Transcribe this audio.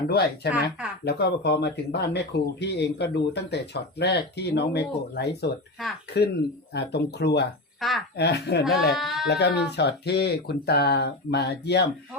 ด้วยใช่ไหม ค่ะ แล้วก็พอมาถึงบ้านแม่ครูพี่เองก็ดูตั้งแต่ช็อตแรกที่น้องเมโกะไลฟ์สด ค่ะ ขึ้นตรงครัว ค่ะ นั่นแหละ แล้วก็มีช็อตที่คุณตามาเยี่ยม